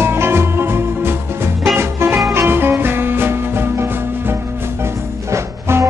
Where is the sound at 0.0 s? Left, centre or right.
Right.